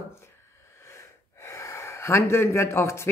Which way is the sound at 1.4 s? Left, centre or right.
Left.